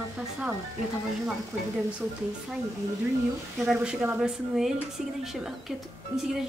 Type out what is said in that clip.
Pra sala. Eu tava algemada com ele, daí eu me soltei e saí. Aí ele dormiu. E agora eu vou chegar lá abraçando ele. Em seguida a gente